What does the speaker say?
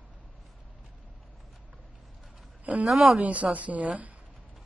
Sen ne mal bir insansın ya.